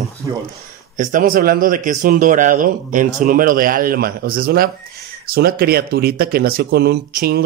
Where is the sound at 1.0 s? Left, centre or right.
Right.